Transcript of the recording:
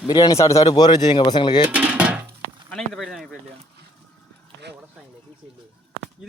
பிரியாணி சாப்பிட்டு சாப்பிட்டு போர் அடிச்சு எங்கள் பசங்களுக்கு. அண்ணா, இந்த பையன் தான் இப்போ இல்லையா? இது.